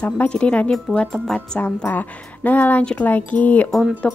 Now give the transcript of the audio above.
Sampah, jadi nanti buat tempat sampah. Nah, lanjut lagi untuk